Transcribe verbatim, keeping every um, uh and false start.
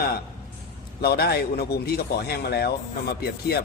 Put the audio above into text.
เราได้อุณหภูมิที่กระป๋อแห้งมาแล้วนำมาเปรียบเทียบ